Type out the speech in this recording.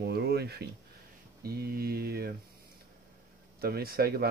Demorou, enfim. E também segue lá.